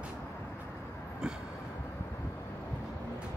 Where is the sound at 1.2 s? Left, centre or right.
Centre.